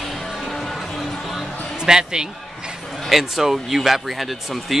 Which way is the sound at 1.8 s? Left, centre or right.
Centre.